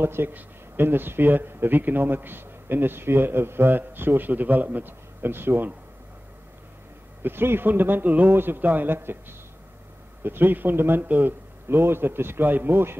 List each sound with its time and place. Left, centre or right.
0.0 s speech: right
7.2 s speech: right
10.2 s speech: right